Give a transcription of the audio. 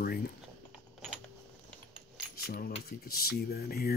Ring. So I don't know if you could see that here.